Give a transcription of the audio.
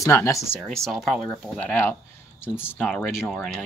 It's not necessary, so I'll probably rip all that out since it's not original or anything.